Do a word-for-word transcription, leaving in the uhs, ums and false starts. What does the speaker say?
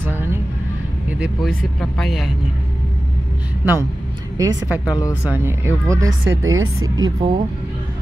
Lausanne e depois ir para Payerne. Não, esse vai para Lausanne. Eu vou descer desse e vou.